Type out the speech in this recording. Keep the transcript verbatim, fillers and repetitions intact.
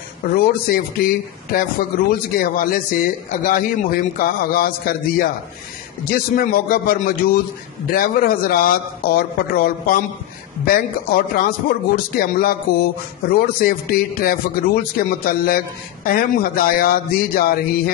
Road safety traffic rules के हवाले से आगाही मुहिम का आगाज़ कर दिया, जिसमें मौके पर मौजूद ड्राइवर हजरात और petrol pump, bank और ट्रांसपोर्ट गुड्स के अमला को road safety traffic rules के मुतल्लिक अहम हदायत दी जा रही हैं।